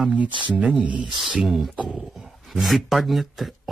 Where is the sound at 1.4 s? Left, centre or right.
Centre.